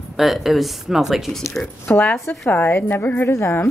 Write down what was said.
But it smells like juicy fruit. Classified, never heard of them.